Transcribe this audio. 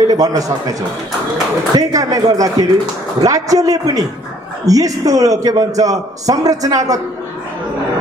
भन्न सक्नेछौँ। त्यही कारणले गर्दाखेरि राज्यले पनि यस्तो के भन्छ संरचनागत।